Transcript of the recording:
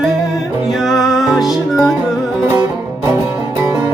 Yaşını.